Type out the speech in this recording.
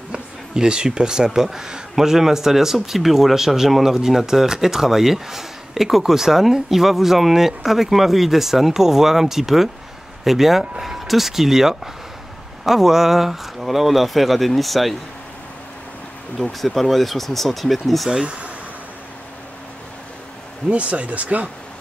Il est super sympa. Moi, je vais m'installer à son petit bureau, là, charger mon ordinateur et travailler. Et Coco-san, il va vous emmener avec Maruhide-san pour voir un petit peu, eh bien, tout ce qu'il y a à voir. Alors là, on a affaire à des Nisai. Donc c'est pas loin des 60 cm Nisai. Nisai desu ka?